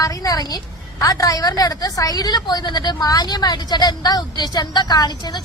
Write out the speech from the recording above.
കാറിൽ നിന്ന് ഇറങ്ങി ആ ഡ്രൈവറിന്റെ അടുത്ത് സൈഡിൽ പോയി നിന്നിട്ട് മാന്യമായിട്ട് ചേട്ടാ എന്താ ഉദ്ദേശിച്ചത്, എന്താ കാണിച്ചതെന്ന്.